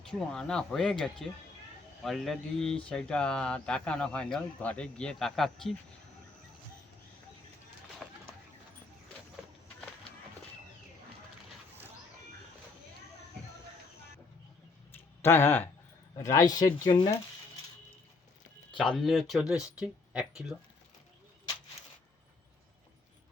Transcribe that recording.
কিছু আনা হয়ে গেছে অলরেডি, সেটা দেখানো হয়নি, ওই ঘরে গিয়ে দেখাচ্ছি। তা হ্যাঁ, রাইসের জন্যে চাল নিয়ে চলে এসছি 1 কিলো।